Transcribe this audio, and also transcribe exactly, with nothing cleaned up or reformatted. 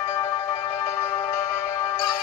(no speech)